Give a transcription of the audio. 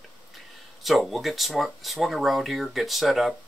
So we'll get swung around here, get set up.